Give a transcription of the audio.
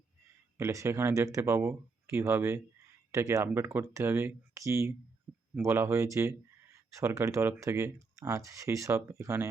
গেলে সেখানে দেখতে পাবো কীভাবে এটাকে আপডেট করতে হবে, কী বলা হয়েছে সরকারি তরফ থেকে, আজ সেই সব এখানে।